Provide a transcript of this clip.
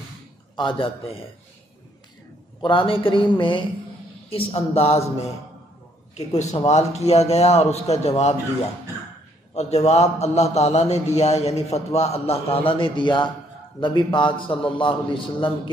आ जाते हैं। कुरान करीम में इस अंदाज़ में कि कोई सवाल किया गया और उसका जवाब दिया, और जवाब अल्लाह ताला ने दिया, यानी फ़तवा अल्लाह ताला ने दिया, नबी पाक सल्लल्लाहु अलैहि वसल्लम के।